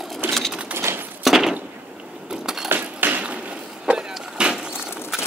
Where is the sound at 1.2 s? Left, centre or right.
Centre.